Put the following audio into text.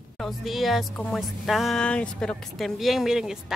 Buenos días, ¿cómo están? Espero que estén bien. Miren, está